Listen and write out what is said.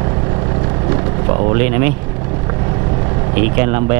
Pauli na mi. Ikan lang ba?